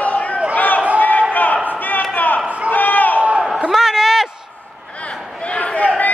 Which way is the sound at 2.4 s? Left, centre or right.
Right.